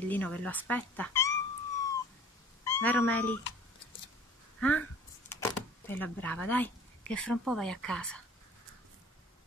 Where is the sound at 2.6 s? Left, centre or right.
Centre.